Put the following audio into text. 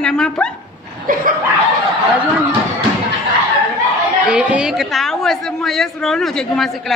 Nama apa? Razwani. Ketawa semua ya, seronok cikgu masuk kelas.